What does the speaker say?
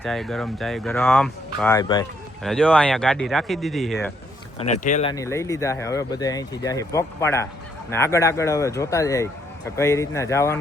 ચાય ગરમ, ચાય ગરમ ભાઈ ભાઈ. અને જો અહીંયા ગાડી રાખી દીધી છે અને ઠેલાની લઈ લીધા છે. હવે બધા અહીંથી જાય પગપાળા અને આગળ આગળ હવે જોતા જાય કે કઈ રીતના જવાનું.